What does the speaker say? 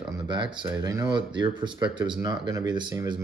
On the back side, I know your perspective is not going to be the same as